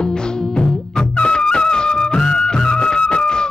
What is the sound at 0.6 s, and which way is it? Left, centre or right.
Music, left.